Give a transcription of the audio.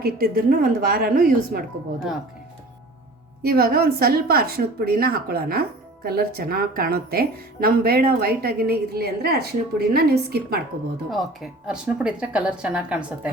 ಇಟ್ಟಿದ್ರು ಒಂದು ವಾರನೂ ಯೂಸ್ ಮಾಡ್ಕೋಬೋದು. ಇವಾಗ ಒಂದು ಸ್ವಲ್ಪ ಅರ್ಶಿಣದ ಪುಡಿನ ಹಾಕೊಳ್ಳೋಣ, ಕಲರ್ ಚೆನ್ನಾಗಿ ಕಾಣುತ್ತೆ. ನಮ್ಮ ಬೇಡ ವೈಟ್ ಆಗಿನೇ ಇರಲಿ ಅಂದರೆ ಅರ್ಶಿಣ ಪುಡಿನ ನೀವು ಸ್ಕಿಪ್ ಮಾಡ್ಕೋಬೋದು. ಓಕೆ, ಅರ್ಶಿನ ಪುಡಿ ಇದ್ದರೆ ಕಲರ್ ಚೆನ್ನಾಗಿ ಕಾಣಿಸುತ್ತೆ.